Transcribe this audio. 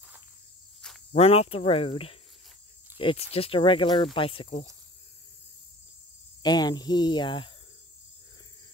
Run off the road. It's just a regular bicycle. And he